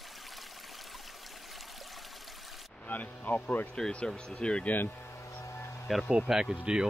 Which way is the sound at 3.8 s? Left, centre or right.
Centre.